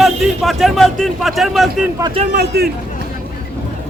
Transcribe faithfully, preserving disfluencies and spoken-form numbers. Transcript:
তিন পাঁচের মাল তিন পাঁচের মাল তিন পাঁচের মাল তিন।